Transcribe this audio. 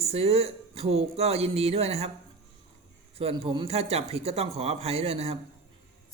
ซื้อถูกก็ยินดีด้วยนะครับ ส่วนผมถ้าจับผิดก็ต้องขออภัยด้วยนะครับ